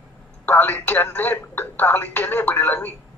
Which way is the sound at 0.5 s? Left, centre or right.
Left.